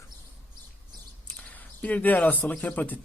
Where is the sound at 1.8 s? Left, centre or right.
Centre.